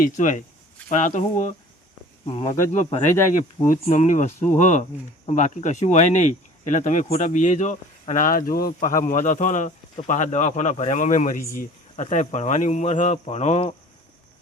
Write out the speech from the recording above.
ચોય. પણ આ તો શું મગજમાં ભરાઈ જાય કે ભૂત નામની વસ્તુ હ, પણ બાકી કશું હોય નહીં. એટલે તમે ખોટા બીએ છો અને આ જો પાછા મોદા થો ને તો પાછા દવાખાના ભર્યામાં મેં મરી જઈએ. અત્યારે ભણવાની ઉંમર હ, ભણો.